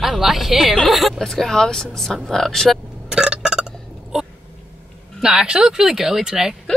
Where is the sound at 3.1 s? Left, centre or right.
Centre.